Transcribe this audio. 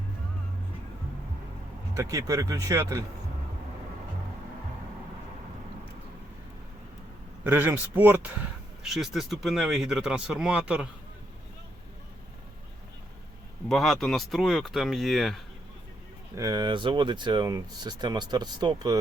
Такий переключатель. Режим спорт, шестиступеневий гідротрансформатор. Багато настройок там є. Заводиться он, система старт-стоп.